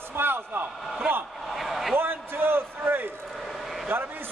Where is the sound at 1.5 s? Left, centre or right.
Centre.